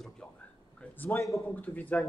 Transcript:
Zrobione. Z mojego punktu widzenia.